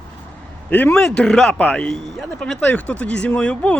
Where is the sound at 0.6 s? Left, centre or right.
Left.